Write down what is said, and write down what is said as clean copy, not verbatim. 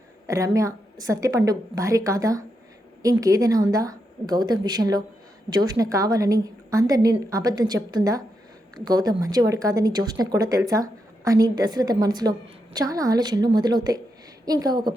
రమ్య సత్యపండు భార్య కాదా? ఇంకేదైనా ఉందా? గౌతమ్ విషయంలో జ్యోత్స్న కావాలని అందరినీ అబద్ధం చెప్తుందా? గౌతమ్ మంచివాడు కాదని జ్యోత్స్నకు కూడా తెలుసా అని దశరథ మనసులో చాలా ఆలోచనలు మొదలవుతాయి. ఇంకా ఒక